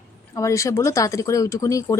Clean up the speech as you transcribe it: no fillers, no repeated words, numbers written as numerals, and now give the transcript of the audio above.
আবার এসে বললো তাড়াতাড়ি করে ওইটুকুনি করে।